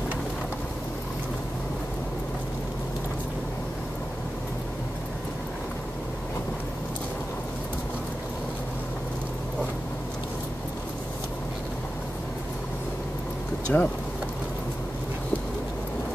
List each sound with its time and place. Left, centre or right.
13.7 s speech: left